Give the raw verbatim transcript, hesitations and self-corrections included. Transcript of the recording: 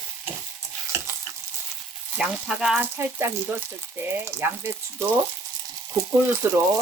양파가 살짝 익었을 때 양배추도 국그릇으로.